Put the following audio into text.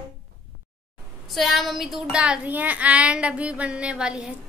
सो यहाँ मम्मी दूध डाल रही हैं एंड अभी बनने वाली है।